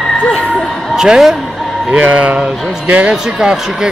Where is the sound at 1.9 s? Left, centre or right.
Right.